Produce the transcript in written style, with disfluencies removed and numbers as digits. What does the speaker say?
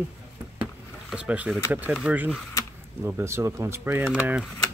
Especially the clipped head version. A little bit of silicone spray in there.